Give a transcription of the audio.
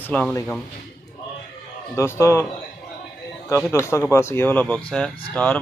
अस्सलाम वालेकुम दोस्तों, काफ़ी दोस्तों के पास ये वाला बॉक्स है स्टार।